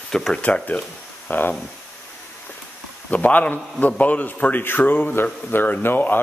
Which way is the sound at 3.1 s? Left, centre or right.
Left.